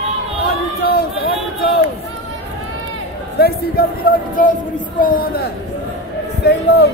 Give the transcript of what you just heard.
On your toes, on your toes. Lacey, you gotta get on your toes when you sprawl on that. Stay low.